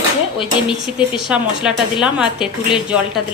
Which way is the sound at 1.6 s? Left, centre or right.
Centre.